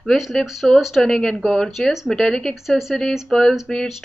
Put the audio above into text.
which looks so stunning and gorgeous. Metallic accessories, pearls, beads,